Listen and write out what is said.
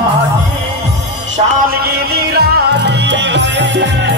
शान ही निराली।